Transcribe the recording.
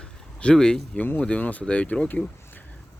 Живий, йому 99 років.